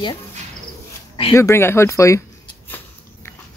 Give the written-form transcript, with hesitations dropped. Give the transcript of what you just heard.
Yeah. You bring, I hold for you.